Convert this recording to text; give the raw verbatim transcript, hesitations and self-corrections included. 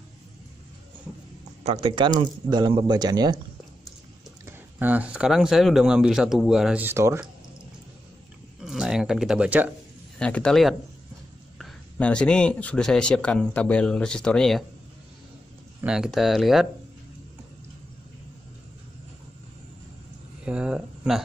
Praktekkan dalam pembacaannya. Nah, sekarang saya sudah mengambil satu buah resistor. Nah, yang akan kita baca. Nah, kita lihat. Nah, di sini sudah saya siapkan tabel resistornya ya. Nah, kita lihat. Ya, nah.